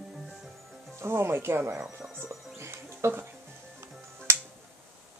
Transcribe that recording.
Oh my god, my arm fell asleep. Okay.